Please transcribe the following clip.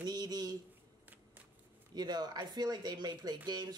Needy. You know, I feel like they may play games.